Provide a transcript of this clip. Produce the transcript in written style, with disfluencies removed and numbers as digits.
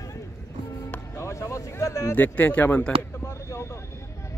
देखते हैं क्या बनता है।